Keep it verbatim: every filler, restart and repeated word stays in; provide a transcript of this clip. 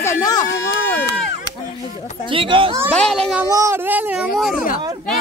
No. Chicos, denle amor, denle amor.